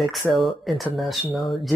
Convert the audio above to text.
Excel International.